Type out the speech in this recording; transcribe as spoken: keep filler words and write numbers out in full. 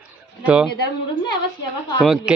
তো মেয়েদের মুরগ না আবার সে আবার তোমার।